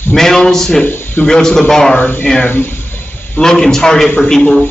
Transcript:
Males who go to the bar and look and target for people.